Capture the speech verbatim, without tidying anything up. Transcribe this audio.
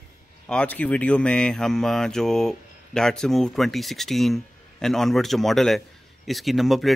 आज की वीडियो में हम जो Datsun Move twenty sixteen and onwards जो मॉडल है, इसकी नंबर प्लेट।